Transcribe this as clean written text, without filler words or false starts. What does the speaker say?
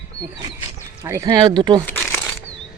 এখানে। আর এখানে আরও দুটো।